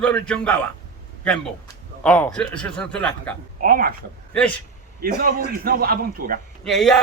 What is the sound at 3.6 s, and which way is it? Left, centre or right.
Speech, right.